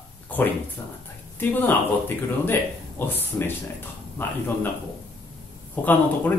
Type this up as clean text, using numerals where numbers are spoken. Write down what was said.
コリにつながったりっていうことが起こってくるので、お勧めしないと。いろんな他のところに。